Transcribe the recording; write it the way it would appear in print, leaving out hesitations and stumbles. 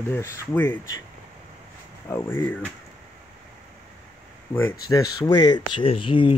This switch over here, which this switch is used.